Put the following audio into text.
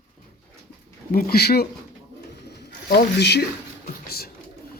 Bu kuşu al dişi.